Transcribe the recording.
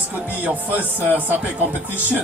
Could be your first Sape competition.